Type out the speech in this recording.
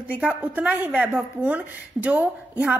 का उतना ही वैभवपूर्ण जो यहाँ।